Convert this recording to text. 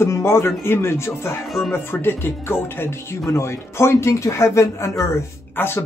The modern image of the hermaphroditic goathead humanoid, pointing to heaven and earth as a